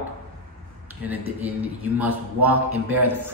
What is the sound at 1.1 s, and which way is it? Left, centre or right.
A man's voice, centre.